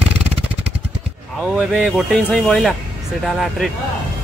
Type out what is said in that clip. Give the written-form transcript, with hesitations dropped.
ଆଉ ଏବେ ଗୋଟେ ଜିନିଷ ହିଁ ବଳିଲା, ସେଇଟା ହେଲା ଟ୍ରିଟ୍।